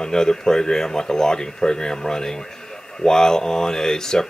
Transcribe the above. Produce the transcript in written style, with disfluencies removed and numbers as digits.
Another program, like a logging program, running while on a separate